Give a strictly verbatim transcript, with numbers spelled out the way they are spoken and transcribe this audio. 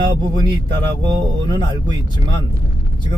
부분이 있다라고는 알고 있지만 지금.